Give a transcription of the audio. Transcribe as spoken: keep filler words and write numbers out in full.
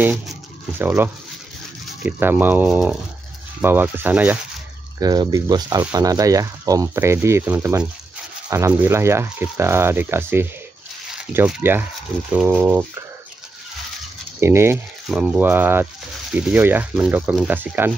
Insya Allah kita mau bawa ke sana ya, ke Big Boss Alpanada ya, Om Freddy teman-teman. Alhamdulillah ya, kita dikasih job ya untuk ini membuat video ya, mendokumentasikan.